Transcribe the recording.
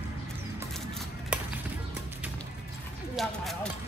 Đi ra ngoài rồi.